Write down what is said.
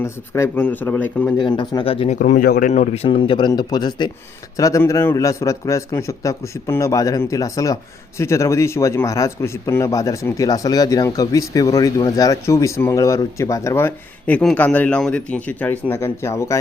Subscribe करून दुसरा bell icon म्हणजे घंटा असू नका, जेणेकरून माझ्याकडे नोटिफिकेशन तुमच्यापर्यंत पोहोचते. चला तर मित्रांनो, व्हिडिओला सुरुवात करूया. करू शकता कृषी उत्पन्न बाजार समिती लासलगाव, श्री छत्रपती शिवाजी महाराज कृषी उत्पन्न बाजार समिती लासलगाव, दिनांक 20 फेब्रुवारी 2024 मंगळवार रोजचे बाजारभाव. एकूण कांदा लिलावामध्ये 340 नगांची आवक आहे.